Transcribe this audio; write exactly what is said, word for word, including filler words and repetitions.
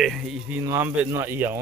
Y si no han no, y aún.